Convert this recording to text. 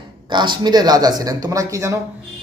কাশ্মীরের রাজা ছিলেন। তোমরা কি জানো?